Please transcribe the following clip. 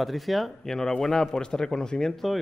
Patricia, y enhorabuena por este reconocimiento.